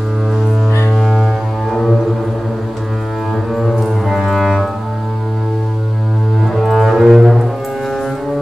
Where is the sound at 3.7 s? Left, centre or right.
Centre.